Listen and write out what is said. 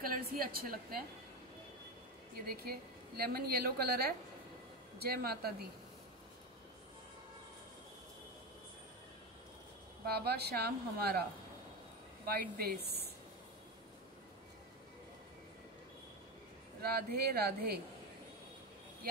Colours ही अच्छे लगते हैं। ये देखिए lemon yellow colour है। जय माता दी, बाबा श्याम हमारा, वाइट बेस, राधे राधे।